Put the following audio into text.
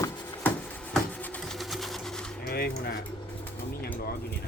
เฮ้ยหัวหน้า มันมีหยังดอกอยู่นี่นะ